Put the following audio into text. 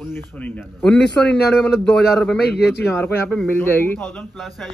1999। 1999 मतलब 2000 रुपए में ये चीज हमारे को यहाँ पे मिल जाएगी। 2000 प्लस है।